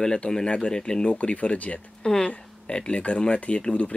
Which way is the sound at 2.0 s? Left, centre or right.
Centre.